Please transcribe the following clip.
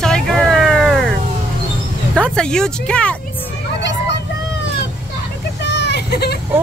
Tiger! That's a huge cat! Oh, there's one, look! Look at that!